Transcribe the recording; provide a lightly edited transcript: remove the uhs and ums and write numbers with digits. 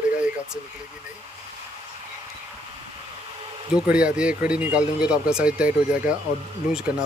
पड़ेगा, एक हाथ से निकलेगी नहीं। दो कड़ी आती है, एक कड़ी निकाल देंगे तो आपका साइज टाइट हो जाएगा और लूज करना।